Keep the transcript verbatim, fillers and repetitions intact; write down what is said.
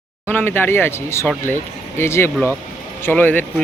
এখন আমি দাঁড়িয়ে আছি সল্টলেক এজে ব্লক। চলো এদের।